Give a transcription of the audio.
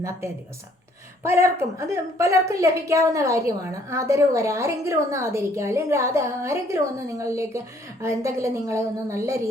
ഇന്നത്തെ ദിവസം പലർക്കും ലഭിക്കാവുന്ന കാര്യമാണ്. ആദരവ് വരെ ആരെങ്കിലും ഒന്ന് ആദരിക്കുക, അല്ലെങ്കിൽ അത് ആരെങ്കിലും ഒന്ന് നിങ്ങളിലേക്ക് എന്തെങ്കിലും നിങ്ങളെ ഒന്ന് നല്ല